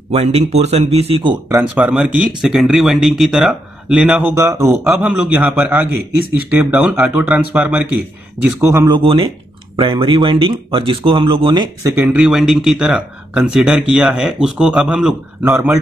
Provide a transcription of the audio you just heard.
Winding portion BC को transformer की secondary winding की तरह लेना होगा। तो अब हम लोग यहाँ पर आगे इस step down auto transformer के, जिसको हम लोगों ने प्राइमरी वाइंडिंग और जिसको हम लोगों ने सेकेंडरी वाइंडिंग की तरह कंसीडर किया है, उसको अब हम लोग नॉर्मल।